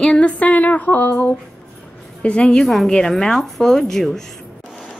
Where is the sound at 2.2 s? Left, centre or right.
Centre.